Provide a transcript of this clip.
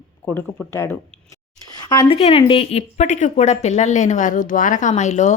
కొడుకు పుట్టాడు. అందుకేనండి ఇప్పటికీ కూడా పిల్లలు లేని వారు ద్వారకామాయిలో.